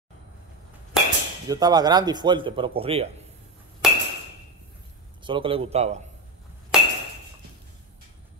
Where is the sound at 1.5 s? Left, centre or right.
Centre.